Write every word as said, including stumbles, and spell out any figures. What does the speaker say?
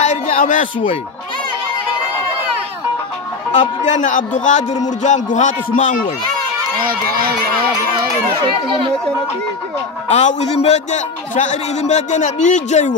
Shaacirja Abees way. Abjana Abduqaadir Murjaan Guhaad Usmaan way. Aaw idimeedje shaacir idimeedjana dhiijay.